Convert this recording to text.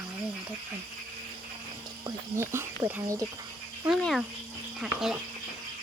นี่นะทุกคน เปิดอันนี้ เปิดทางนี้ดีกว่า ไม่เอา ทางนี้แหละ